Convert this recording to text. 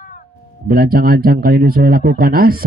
Ambil ancang-ancang kali ini sudah lakukan.